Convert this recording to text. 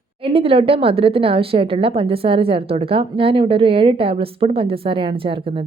ഇനി ഇതിലോട്ട് മധുരത്തിന് ആവശ്യമായിട്ടുള്ള പഞ്ചസാര ചേർത്ത് കൊടുക്കാം. ഞാനിവിടെ ഒരു 7 ടേബിൾ സ്പൂൺ പഞ്ചസാരയാണ് ചേർക്കുന്നത്.